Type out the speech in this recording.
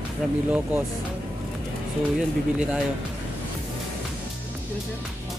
From Ilocos. So yun, bibili tayo.